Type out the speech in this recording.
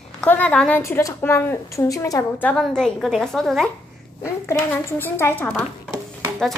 그런데 나는 뒤로 자꾸만 중심을 잘 못 잡았는데 이거 내가 써도 돼? 응, 그래. 난 중심 잘 잡아. 너.